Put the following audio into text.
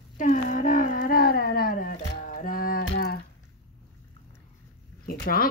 Da da da da da da da da da. Can you tromp?